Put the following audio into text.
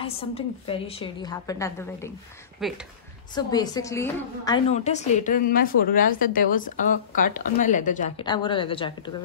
Something very shady happened at the wedding. Wait. So basically, I noticed later in my photographs that there was a cut on my leather jacket. I wore a leather jacket to the